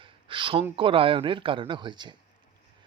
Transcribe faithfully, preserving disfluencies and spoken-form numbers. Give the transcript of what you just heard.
সংকরায়নের কারণে হয়েছে।